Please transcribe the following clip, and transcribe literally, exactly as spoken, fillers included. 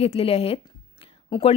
घेतलेले आहेत. उकड.